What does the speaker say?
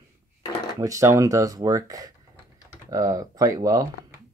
Which that one does work quite well.